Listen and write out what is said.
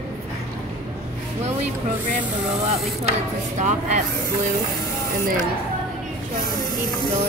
When we programmed the robot, we told it to stop at blue and then keep going.